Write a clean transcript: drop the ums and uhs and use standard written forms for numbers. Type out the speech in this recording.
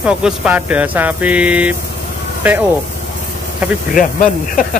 Fokus pada sapi TO, sapi Brahman.